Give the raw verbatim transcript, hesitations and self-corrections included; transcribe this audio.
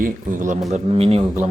Uygulamalarını, mini uygulama.